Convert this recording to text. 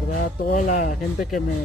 A toda la gente que me